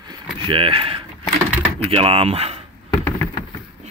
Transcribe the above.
Že udělám.